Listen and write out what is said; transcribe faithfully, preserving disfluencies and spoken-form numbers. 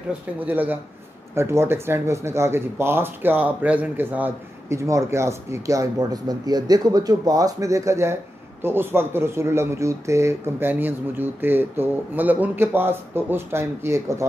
Interesting मुझे लगा। Eight what extent में उसने कहा कि जी पास्ट का प्रेजेंट के साथ इजमा और क़यास की क्या इंपॉर्टेंस बनती है। देखो बच्चों, पास्ट में देखा जाए तो उस वक्त तो रसूलुल्लाह मौजूद थे, कंपेनियंस मौजूद थे, तो मतलब उनके पास तो उस टाइम की एक।